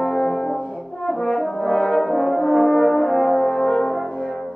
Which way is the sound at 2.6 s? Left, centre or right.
Left.